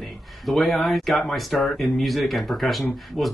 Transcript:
The way I got my start in music and percussion was